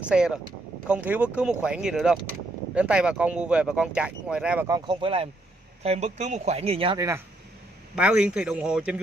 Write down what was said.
Xe rồi, không thiếu bất cứ một khoản gì nữa đâu. Đến tay bà con mua về bà con chạy, ngoài ra bà con không phải làm thêm bất cứ một khoản gì nhá. Đây nè, báo hiển thị đồng hồ trên.